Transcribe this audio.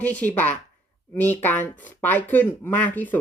ที่ชิบะมีการ spike ขึ้นมากที่สุด